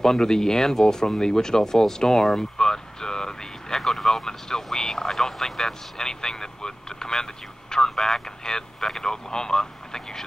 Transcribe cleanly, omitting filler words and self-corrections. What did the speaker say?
Under the anvil from the Wichita Falls storm. But the echo development is still weak. I don't think that's anything that would commend that you turn back and head back into Oklahoma. I think you should.